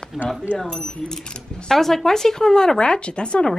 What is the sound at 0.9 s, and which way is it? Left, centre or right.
Speech, centre.